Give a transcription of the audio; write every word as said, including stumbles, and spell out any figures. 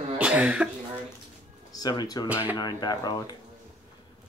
seventy-two of ninety-nine Bat Relic.